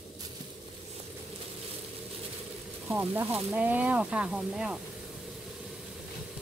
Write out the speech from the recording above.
หอมแล้ว หอมแล้วค่ะ หอมแล้ว